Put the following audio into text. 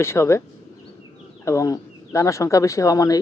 বেশি হবে এবং দানার সংখ্যা বেশি হওয়া মানেই।